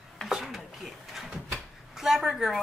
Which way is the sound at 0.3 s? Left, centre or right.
Centre.